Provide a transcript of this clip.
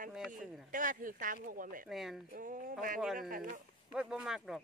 แม่ซื้อน่ะ แต่ว่าถืก 36 ว่ะแม่ แม่น โอ้ มานี่เนาะค่ะเนาะ บ่มักดอก